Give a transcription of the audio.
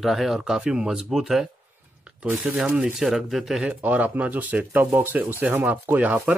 रहा है और काफ़ी मजबूत है। तो इसे भी हम नीचे रख देते हैं और अपना जो set top box है उसे हम आपको यहाँ पर।